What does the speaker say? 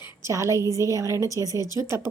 చాలా ఈజీగా ఎవరైనా చేసేయచ్చు. తప్ప.